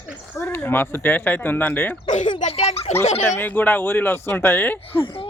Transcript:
మస్తు టేస్ట్ అయితే ఉందండి. చూస్తుంటే మీకు కూడా ఊరిలో వస్తుంటాయి.